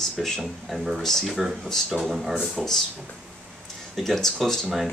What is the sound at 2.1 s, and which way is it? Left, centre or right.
Speech, centre.